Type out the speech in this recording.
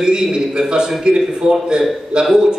Di Rimini per far sentire più forte la voce.